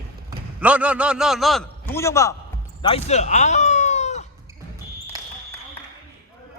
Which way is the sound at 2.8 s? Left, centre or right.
Left.